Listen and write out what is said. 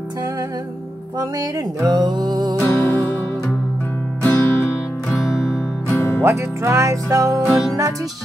Time for me to know what you try so not to.